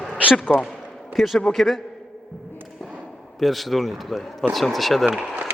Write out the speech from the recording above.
Szybko. Pierwsze było kiedy? Pierwszy turniej tutaj, 2007.